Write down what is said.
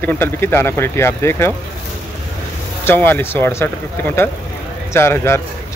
Quintal बिकी। दाना quality आप देख रहे हो। 4468 रुपये प्रति क्विंटल, 4000।